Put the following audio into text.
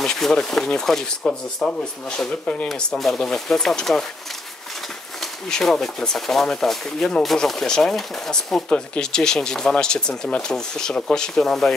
Śpiworek, który nie wchodzi w skład zestawu, jest to nasze wypełnienie standardowe w plecaczkach. I środek plecaka. Mamy tak, jedną dużą kieszeń, a spód to jest jakieś 10-12 cm szerokości, to nam daje